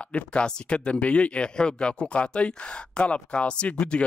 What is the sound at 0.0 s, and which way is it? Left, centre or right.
Speech, left.